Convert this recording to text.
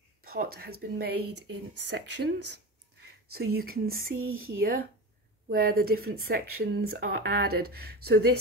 Pot has been made in sections, so you can see here where the different sections are added. So this